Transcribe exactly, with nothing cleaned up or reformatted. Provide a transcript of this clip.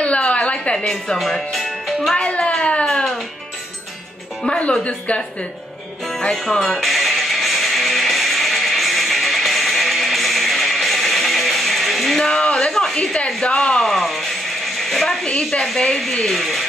I like that name so much. Milo! Milo disgusted. I can't. No, they're gonna eat that doll. They're about to eat that baby.